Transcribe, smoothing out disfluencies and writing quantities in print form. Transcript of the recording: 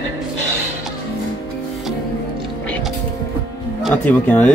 Not even can.